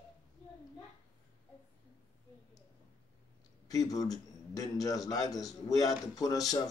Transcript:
People didn't just like us. We had to put ourselves